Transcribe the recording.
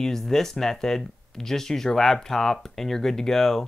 Use this method, just use your laptop and you're good to go.